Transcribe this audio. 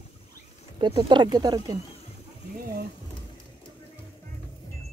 Katarag, katarag kan. Yes.